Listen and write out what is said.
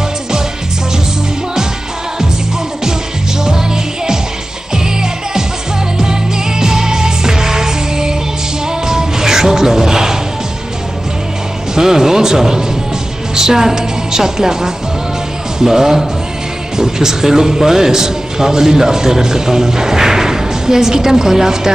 Շատ լավ է։ Հա, ո՞նց է։ Շատ, շատ լավ է։ Բա, որ քեզ խելոք պահես, ավելի լավ տեղեր կտանեմ։ Ես գիտեմ քո լավ։